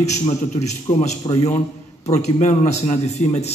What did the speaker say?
Δείξουμε το τουριστικό μας προϊόν προκειμένου να συναντηθεί με τις